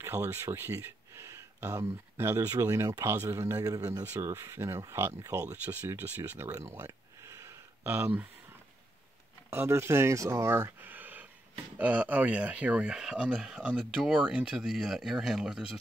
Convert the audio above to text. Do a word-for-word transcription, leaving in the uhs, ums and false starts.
Colors for heat. Um, now there's really no positive and negative in this, or, you know, hot and cold. It's just, you're just using the red and white. Um, other things are, uh, oh yeah, here we go. On the, on the door into the uh, air handler, there's a